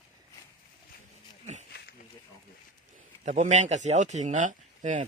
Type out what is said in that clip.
แต่บ่แม่นก็สิเอาทิ้งนะเออ